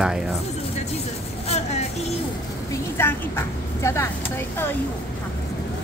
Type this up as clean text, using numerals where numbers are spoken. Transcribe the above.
来啊。 45加70，115，饼一张100，加蛋，所以215。好。